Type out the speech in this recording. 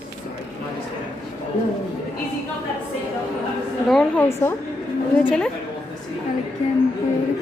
Doll ഹൗസോ എന്ന് വെച്ചാൽ? കളിക്കാൻ.